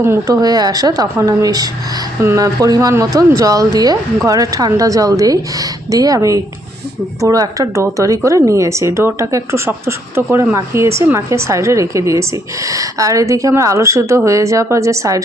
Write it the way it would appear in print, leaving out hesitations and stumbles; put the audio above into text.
মুঠো হয়ে আসে তখন আমি পরিমাণ মতন জল দিয়ে, ঘরে ঠান্ডা জল দিয়ে আমি পুরো একটা ডো তৈরি করে নিয়েছি। ডোটাকে একটু শক্ত শক্ত করে মাখিয়েছি, মাখিয়ে সাইডে রেখে দিয়েছি। আর এদিকে আমার আলু সিদ্ধ হয়ে যাওয়ার পর যে সাইডে